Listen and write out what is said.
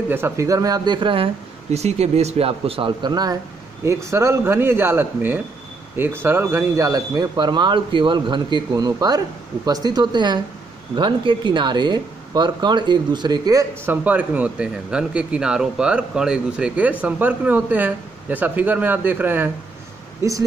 जैसा फिगर में आप देख रहे हैं, इसी के बेस पे आपको सॉल्व करना है। एक सरल घनीय जालक में परमाणु केवल घन के कोनों पर उपस्थित होते हैं। घन के किनारे पर कण एक दूसरे के संपर्क में होते हैं। घन के किनारों पर कण एक दूसरे के संपर्क में होते हैं, जैसा फिगर में आप देख रहे हैं। इसलिए।